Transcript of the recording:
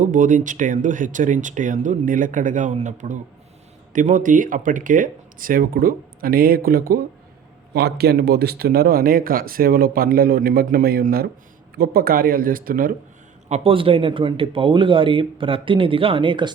బోధించుటయందు, హెచ్చరించుటయందు నిలకడగా ఉన్నప్పుడు. తిమోతి అప్పటికే సేవకుడు, అనేకులకు వాక్యాన్ని బోధిస్తున్నారు, అనేక సేవలో పనులలో నిమగ్నమై ఉన్నారు, గొప్ప కార్యాలు చేస్తున్నారు. అపోజ్డ్ అయినటువంటి పౌలు గారి ప్రతినిధిగా అనేక